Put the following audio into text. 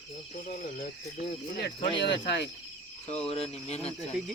Delete થોડી હવે થાય. 6 વર્ષની મહેનત છે.